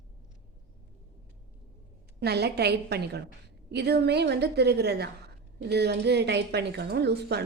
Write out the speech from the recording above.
நல்லா டைட் பண்ணிக்கணும். இதுவுமே வந்து திருகிறது தான். இது வந்து டைட் பண்ணிக்கணும்.